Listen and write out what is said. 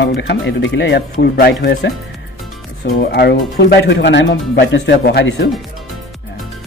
দেখাম। এইটো দেখিলে ইয়াত ফুল ব্ৰাইট হৈ আছে। চ' আৰু ফুল ব্ৰাইট হৈ থকা নাই, মই ব্ৰাইটনেছটো ইয়াত বঢ়াই দিছোঁ।